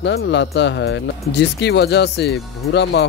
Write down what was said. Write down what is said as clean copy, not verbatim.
लाता है, जिसकी वजह से भूरा।